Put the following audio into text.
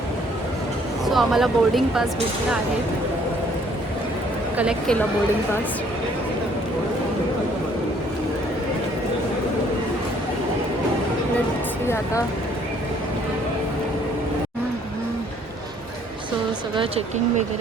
So आम्हाला boarding pass भेटला आहे. कलेक्ट केलं boarding pass. Let's see आता. सो सगळं चेकिंग वगैरे.